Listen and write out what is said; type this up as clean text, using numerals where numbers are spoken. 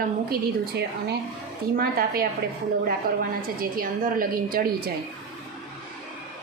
મૂકી દીધું છે અને ધીમા તાપે આપણે ફુલવડા કરવાના છે, જેથી અંદર લગીન ચડી જાય.